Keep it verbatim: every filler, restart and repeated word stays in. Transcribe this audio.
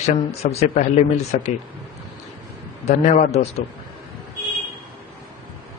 सबसे पहले मिल सके। धन्यवाद दोस्तों।